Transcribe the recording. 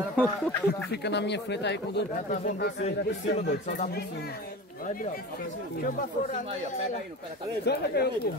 Fica na minha frente aí quando eu tá vendo você. Por cima, doido, só dá por cima. Vai, Biel. Deixa eu baforar aí, ó. Pega aí no pé da cabeça.